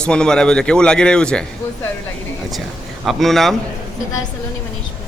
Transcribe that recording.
10મો number આવ્યો છે, કેવું લાગી રહ્યું છે? બહુ સારું લાગી રહ્યું. અચ્છા, આપનું નામ? સુતાર સલોની મનીષભાઈ.